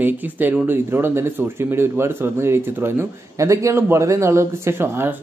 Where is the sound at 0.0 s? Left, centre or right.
Right.